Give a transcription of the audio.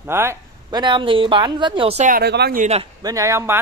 Đấy, bên em thì bán rất nhiều xe ở đây các bác nhìn này. Bên nhà em bán.